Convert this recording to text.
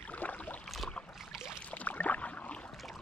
(no speech)